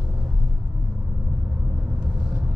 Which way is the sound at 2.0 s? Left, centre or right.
Centre.